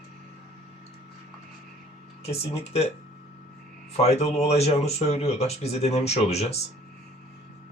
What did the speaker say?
Kesinlikle faydalı olacağını söylüyorlar. Biz de denemiş olacağız.